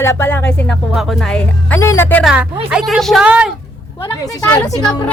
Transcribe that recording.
Wala pala kasi nakuha ko na eh. Ano yung natira? Ay, kay Sean! Walang regalo si Gabriel.